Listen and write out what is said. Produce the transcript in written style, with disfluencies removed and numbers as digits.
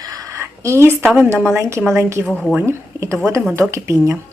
І ставимо на маленький-маленький вогонь і доводимо до кипіння.